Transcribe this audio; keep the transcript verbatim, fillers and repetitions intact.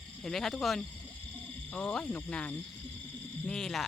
เห็นไหมคะทุกคน โอ้ยหนุกหนาน นี่ล่ะ